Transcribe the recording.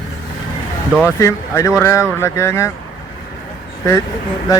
ദോശയും അതിൽ കുറേ ഉരുളക്കിഴങ്ങ്.